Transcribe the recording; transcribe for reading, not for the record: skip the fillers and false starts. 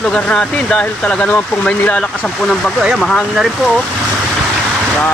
Lugar natin dahil talaga naman pong may nilalakasan po ng bagyo. Ayan, mahangin na rin po oh.